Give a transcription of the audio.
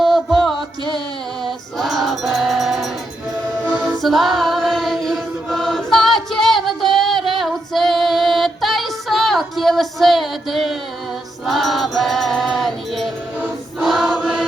Глибоке, славен, славен, на тім деревце, та й сокіл сиди, славен є.